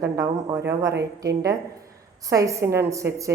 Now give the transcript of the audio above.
ഉണ്ടാവും ഓരോ വെറൈറ്റീന്റെ സൈസിനനുസരിച്ച്.